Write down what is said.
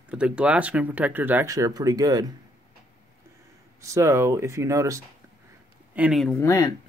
But the glass screen protectors actually are pretty good. So if you notice any lint